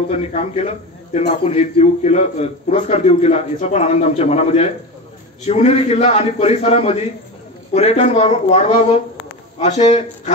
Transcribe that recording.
त्यांनी काम केलं, त्यांना आपण हे देऊ केलं, पुरस्कार देऊ केला, याचा पण आनंद आमच्या मनामध्ये आहे. शिवनेरी किल्ला आणि परिसरामध्ये पर्यटन वाढवावं असे.